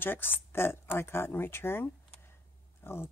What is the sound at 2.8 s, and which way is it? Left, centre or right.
Dog, left.